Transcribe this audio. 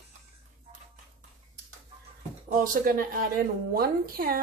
Also gonna add in 1 can.